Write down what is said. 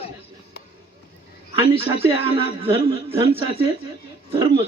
આની સાથે આના ધર્મ, ધન સાથે ધર્મ.